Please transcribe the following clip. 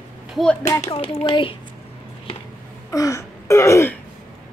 Pull it back all the way.